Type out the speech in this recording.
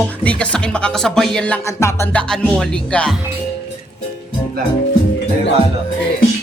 Di ka sa'kin makakasabay, yan lang ang tatandaan mo, halika. Wait lang. Palo.